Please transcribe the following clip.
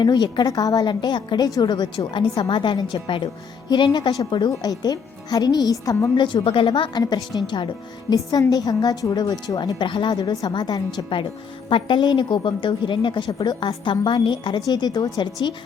ఎక్కడ కావాలంటే అక్కడే చూడవచ్చు అని సమాధానం చెప్పాడు. హిరణ్యకశిపుడు అయితే హరిని ఈ స్తంభంలో చూపగలవా అని ప్రశ్నించాడు. నిస్సందేహంగా చూడవచ్చు అని ప్రహ్లాదుడు సమాధానం చెప్పాడు. పట్టలేని కోపంతో హిరణ్యకశిపుడు ఆ స్తంభాన్ని అరచేతితో చరిచి